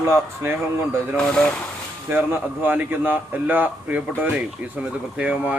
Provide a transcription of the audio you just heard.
സ്നേഹം കൊണ്ട് ഇതിനോട് ചേർന്ന് അധ്വാനിക്കുന്ന എല്ലാ പ്രിയപ്പെട്ടവരെയും ഈ സമയത്ത് പ്രത്യേകമായി.